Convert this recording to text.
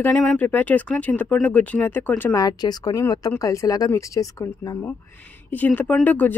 కానీ మనం ప్రిపేర్ చేసుకున్న చింతపండు గుజ్జును అయితే కొంచెం యాడ్ చేసుకొని మొత్తం కలిసేలాగా మిక్స్ చేసుకుంటున్నాము. ఈ చింతపండు గుజ్జు.